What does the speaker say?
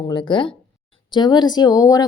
உங்களுக்கு. ஜவ்வரிசியை ஓவராக.